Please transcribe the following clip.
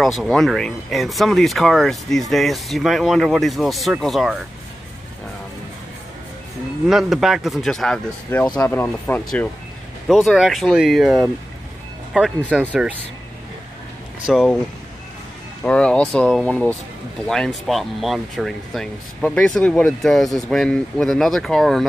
Also wondering, and some of these cars these days, you might wonder what these little circles are. The back doesn't just have this, they also have it on the front too. Those are actually parking sensors. So, or also one of those blind spot monitoring things. But basically what it does is when with another car or